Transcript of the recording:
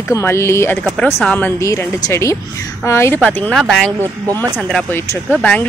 மல்லி, அதுக்கப்புறம் சாமந்தி 2 செடி. இது பார்த்திங்கன்னா பெங்களூர் பொம்மை சந்திரா போயிட்டுருக்கு. பெங்களூர்.